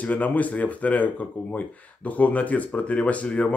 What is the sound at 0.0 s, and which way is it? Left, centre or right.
Speech, left.